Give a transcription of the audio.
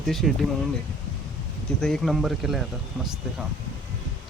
ते शिर्डी म्हणून आहे, तिथं एक नंबर केलं आहे आता, मस्त आहे काम.